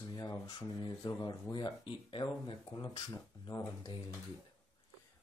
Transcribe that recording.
Sam ja, vaš omiljeni drugar Vuja, i evo me konačno u novom daily videu.